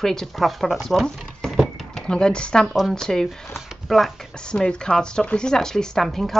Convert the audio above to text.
Creative Craft Products one. I'm going to stamp onto black smooth cardstock. This is actually stamping.